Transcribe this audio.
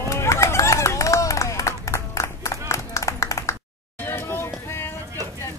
Hey, let's go.